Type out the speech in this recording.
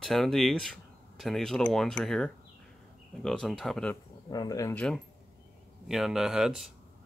10 of these, 10 of these little ones right here. It goes on top of the, around the engine and the heads.